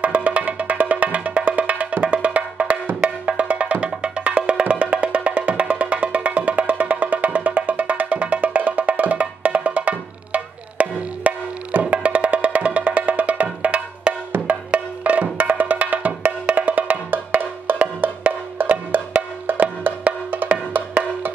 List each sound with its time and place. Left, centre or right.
0.0 s music: right
14.5 s wood block: right